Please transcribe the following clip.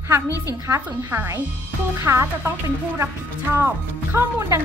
หากมีสินค้าสูญหาย ผู้ค้าจะต้องเป็นผู้รับผิดชอบ ข้อมูลดัง